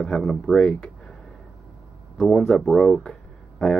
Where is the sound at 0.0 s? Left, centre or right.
Centre.